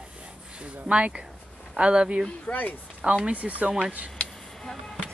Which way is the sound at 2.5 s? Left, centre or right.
Left.